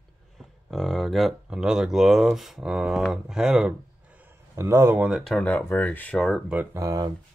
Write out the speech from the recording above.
I got another glove. I had another one that turned out very sharp, but I